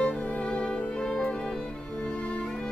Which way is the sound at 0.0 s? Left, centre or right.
Left.